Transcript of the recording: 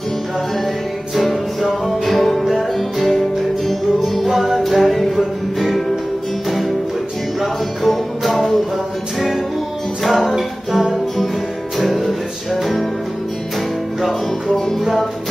ไร ทำนองนั้นแต่รู้ว่าในวันหนึ่ง วันที่รักของเรามาถึงทางตัน เธอและฉัน เราคงรับ